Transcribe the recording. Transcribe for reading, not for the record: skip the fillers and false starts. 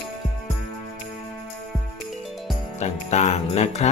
ต่างๆนะคร